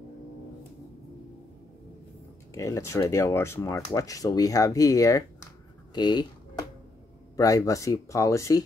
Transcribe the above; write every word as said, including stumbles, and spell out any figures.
Okay, let's ready our smartwatch. So we have here, okay, privacy policy.